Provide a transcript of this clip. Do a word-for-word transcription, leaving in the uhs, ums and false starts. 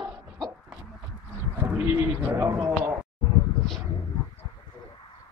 Dobrý, to je ono.